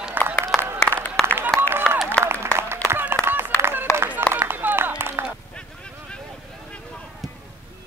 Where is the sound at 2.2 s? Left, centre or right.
Right.